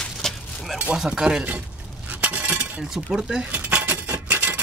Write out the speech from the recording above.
Primero voy a sacar el soporte.